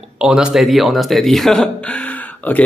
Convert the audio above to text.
Owner steady, owner steady. Okay.